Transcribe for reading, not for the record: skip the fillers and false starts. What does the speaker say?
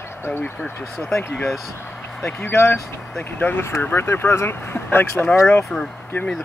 that we've purchased. So thank you guys. Thank you guys. Thank you, Douglas, for your birthday present. Thanks, Lanardo, for giving me the